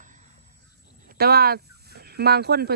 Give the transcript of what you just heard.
แต่ว่าบางคนเพิ่น